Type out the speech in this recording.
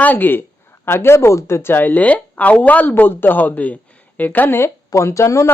আগে। আগে বলতে চাইলে আউয়াল বলতে হবে। এখানে 55।